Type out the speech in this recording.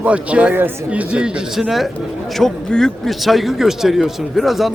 Fenerbahçe izleyicisine çok büyük bir saygı gösteriyorsunuz. Biraz.